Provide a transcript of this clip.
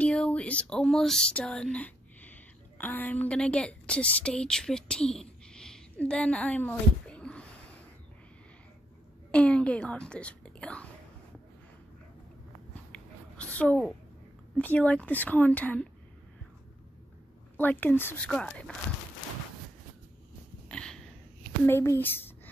Video is almost done. I'm gonna get to stage 15. Then I'm leaving and getting off this video. So, if you like this content, like and subscribe. Maybe.